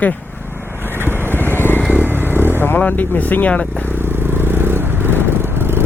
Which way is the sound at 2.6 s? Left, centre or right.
Left.